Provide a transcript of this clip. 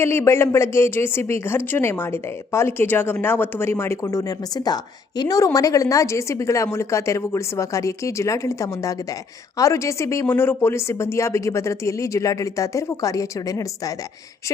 ಬೆಳ್ಳಂಬೆಳಗ್ಗೆ JCB ಘರ್ಜನೆ ಮಾಡಿದೆ. ಪಾಲಿಕೆ ಜಾಗವನ್ನ ಒತ್ತುವರಿ ಮಾಡಿಕೊಂಡು ನಿರ್ಮಿಸಿದ್ದ 200 ಮನೆಗಳನ್ನು ಜೆಸಿಬಿಗಳ ಮೂಲಕ ತೆರವುಗೊಳಿಸುವ ಕಾರ್ಯಕ್ಕೆ ಜಿಲ್ಲಾಡಳಿತ ಮುಂದಾಗಿದೆ. 6 ಜೆಸಿಬಿ, 300 ಪೊಲೀಸ್ ಸಿಬ್ಬಂದಿಯ ಬಿಗಿ ಭದ್ರತೆಯಲ್ಲಿ ಜಿಲ್ಲಾಡಳಿತ ತೆರವು ಕಾರ್ಯಾಚರಣೆ ನಡೆಸ್ತಾ ಇದೆ.